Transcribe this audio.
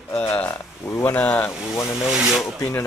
We wanna know your opinion.